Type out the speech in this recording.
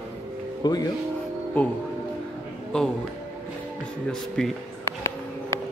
Oh yeah. Oh, this is a speed.